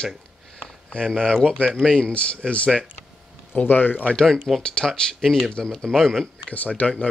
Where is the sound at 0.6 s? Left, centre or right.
Centre.